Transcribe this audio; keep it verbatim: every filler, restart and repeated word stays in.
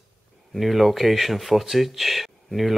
New location footage. New.